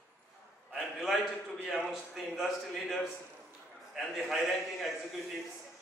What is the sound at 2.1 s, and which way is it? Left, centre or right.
Speech, centre.